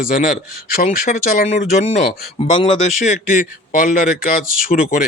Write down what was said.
জানার সংসার চালানোর জন্য বাংলাদেশে একটি পার্লারে কাজ শুরু করে।